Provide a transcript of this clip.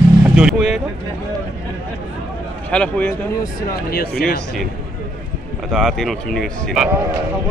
الحمد لله. خويا هذا شحال أخويا هذا؟ 68. هذا عاطينو 68.